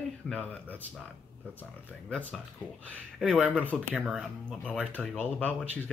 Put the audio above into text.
No, that's not a thing. That's not cool. Anyway, I'm going to flip the camera around and let my wife tell you all about what she's got.